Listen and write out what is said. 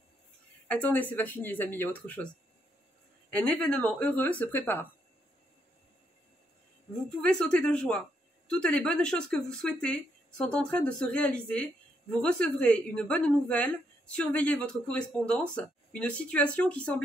Attendez, c'est pas fini les amis, il y a autre chose. Un événement heureux se prépare. Vous pouvez sauter de joie. Toutes les bonnes choses que vous souhaitez sont en train de se réaliser. Vous recevrez une bonne nouvelle. Surveillez votre correspondance. Une situation qui semblait